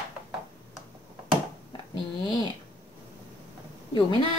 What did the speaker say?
แบบนี้ อยู่ไม่น่า